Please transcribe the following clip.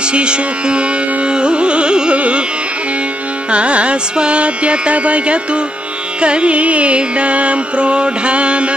शिशुः आस्वाद्य तव यतु कवीनां प्रोढानां।